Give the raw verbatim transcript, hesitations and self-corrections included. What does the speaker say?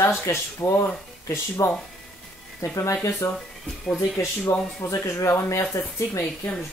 Que je suis pas, que je suis bon. Simplement que ça. Pour dire que je suis bon. C'est pour ça que je veux avoir une meilleure statistique, mais.